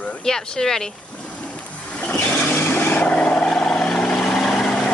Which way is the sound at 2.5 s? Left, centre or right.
Left.